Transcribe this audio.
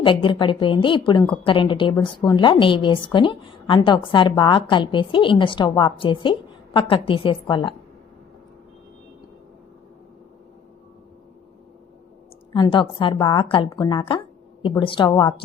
దగ్గర పడిపోయింది. ఇప్పుడు ఇంకొక 2 టేబుల్ స్పూన్ల నెయ్యి వేసుకొని అంతా ఒకసారి బాగా కలిపేసి ఇంకా స్టవ్ ఆఫ్ చేసి పక్కకు తీసేసుకోవాలి. అంతా ఒకసారి బాగా కలుపుకున్నాక ఇప్పుడు స్టవ్ ఆఫ్.